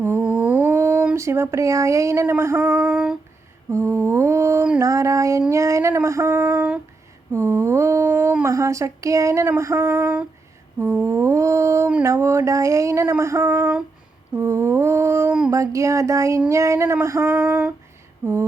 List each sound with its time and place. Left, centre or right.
0.2 s humming: centre
1.1 s female singing: right
2.8 s a sound: centre
3.7 s female singing: right
4.8 s a sound: right
5.5 s female singing: right
7.3 s mantra: right
8.4 s female singing: right
15.4 s a sound: right
16.5 s female singing: right